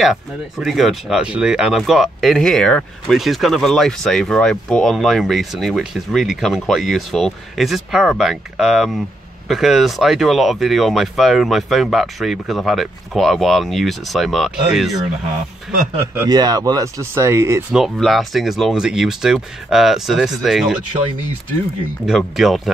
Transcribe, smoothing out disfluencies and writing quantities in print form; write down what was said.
Yeah, pretty good actually. And I've got in here, which is kind of a lifesaver I bought online recently, which is really coming quite useful, is this power bank. Because I do a lot of video on my phone battery, because I've had it for quite a while and used it so much, a year and a half. Yeah, well, let's just say it's not lasting as long as it used to. So this thing... It's not a Chinese doogie. No, God, no.